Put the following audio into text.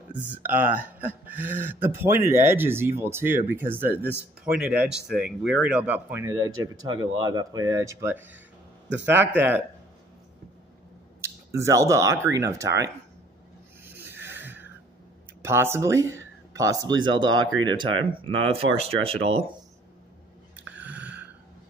The pointed edge is evil too, because this pointed edge thing, we already know about pointed edge. I've been talking a lot about pointed edge, but the fact that Zelda Ocarina of Time, possibly Zelda Ocarina of Time, not a far stretch at all.